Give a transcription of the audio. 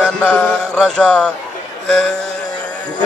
ان الرجاء.